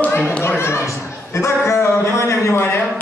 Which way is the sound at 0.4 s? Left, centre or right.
Left.